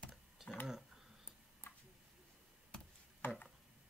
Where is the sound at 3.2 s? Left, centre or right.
Left.